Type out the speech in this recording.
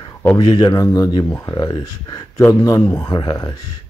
Abhijanandaji Maharaj, Chandan Maharaj.